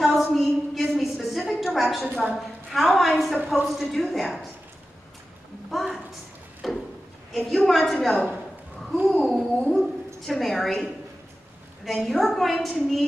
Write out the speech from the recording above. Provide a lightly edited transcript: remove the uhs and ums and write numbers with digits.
Gives me specific directions on how I'm supposed to do that. But if you want to know who to marry, then you're going to need